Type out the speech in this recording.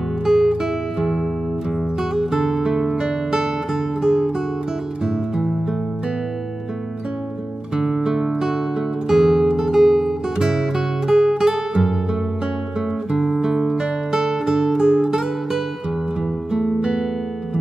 (no speech)